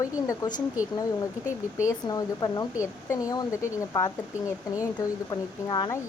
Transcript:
போயிட்டு இந்த கொஷின் கேட்கணும், இவங்கக்கிட்ட இப்படி பேசணும், இது பண்ணணுன்ட்டு எத்தனையோ வந்துட்டு நீங்கள் பார்த்துருப்பீங்க, எத்தனையோ இன்டர்வியூ இது பண்ணியிருப்பீங்க. ஆனால்